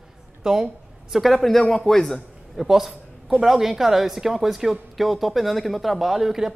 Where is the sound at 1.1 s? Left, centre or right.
Centre.